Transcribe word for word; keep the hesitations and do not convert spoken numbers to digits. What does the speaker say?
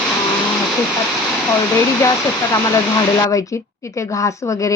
शेतात ऑलरेडी ज्या शेतात आम्हाला झाडं लावायची तिथे घास वगैरे.